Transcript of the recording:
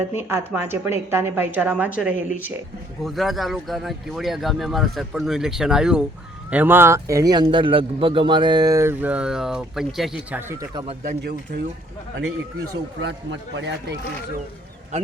ભારતની આત્મા આજે પણ એકતા અને ભાઈચારામાં જ રહેલી છે. ગોધરા તાલુકાના કેવડિયા ગામે અમારા સરપંચનું ઇલેક્શન આવ્યું. એમાં એની અંદર લગભગ અમારે 85-86% મતદાન જેવું થયું અને 2100 ઉપરાંત મત પડ્યા હતા, 2100.